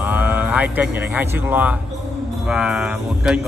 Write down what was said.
Hai kênh để đánh hai chiếc loa và một kênh.